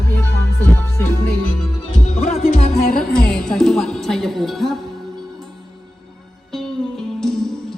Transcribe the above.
มีความสุขกับเสียงเพลงของเราทีมงานไทยรถแห่จากจังหวัดชัยภูมิครับ